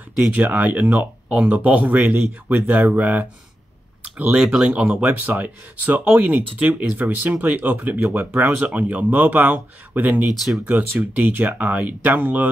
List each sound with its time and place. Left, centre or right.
0.3 s speech: right
4.4 s speech: centre
4.6 s speech: right